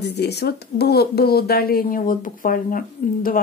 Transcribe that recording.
Здесь вот было удаление, вот буквально 2